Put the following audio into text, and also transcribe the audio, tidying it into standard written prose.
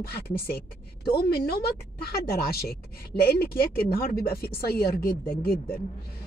صبحك مساك، تقوم من نومك تحضر عشاك، لأن كياك النهار بيبقى فيه قصير جدا جدا.